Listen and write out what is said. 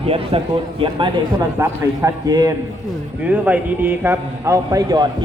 เขียนสกุลเขียนหมายเลขโทรศัพท์ให้ชัดเจน ถือไว้ดีๆครับ เอาไปหยอดที่